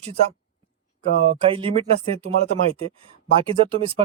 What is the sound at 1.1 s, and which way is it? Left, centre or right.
Speech, right.